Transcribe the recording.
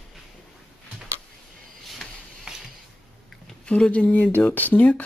Вроде не идет снег.